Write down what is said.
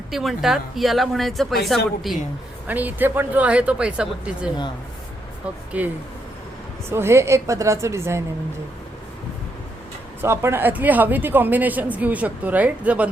बुट्टी म्हणतात याला, म्हणायचं पैसा बुट्टी. पैसा बुट्टी. आणि इथे पण जो आहे तो पैसा बुट्टीच आहे. ओके, सो हे एक पदराचं डिझाईन आहे म्हणजे. सो आपण यातली हवी ती कॉम्बिनेशन्स घेऊ शकतो, राईट? जर.